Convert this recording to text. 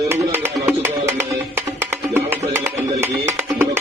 అనుగుణంగా నడుచుకోవాలని గ్రామ ప్రజలందరికీ.